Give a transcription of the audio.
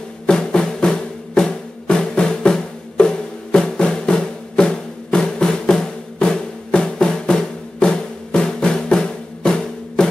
(no speech)